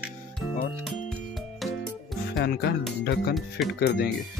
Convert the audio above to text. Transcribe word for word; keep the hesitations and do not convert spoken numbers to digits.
और फैन का ढक्कन फिट कर देंगे।